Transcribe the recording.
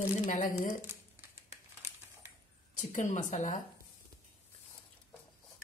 வந்து மிளகு, சிக்கன் மசாலா.